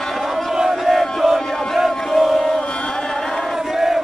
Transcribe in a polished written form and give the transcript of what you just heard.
لو كل الدنيا ضده. أنا لازم.